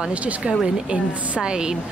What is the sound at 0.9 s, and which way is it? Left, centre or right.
Speech, right.